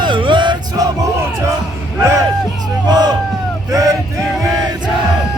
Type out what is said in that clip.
외쳐보자. Let's go KT 위즈.